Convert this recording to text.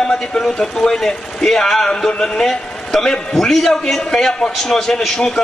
માંથી પેલું થતું હોય ને એ આ આંદોલનને તમે ભૂલી જાઓ કે કયા પક્ષનો છે ને શું.